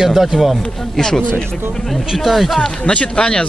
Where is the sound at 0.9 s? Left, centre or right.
Centre.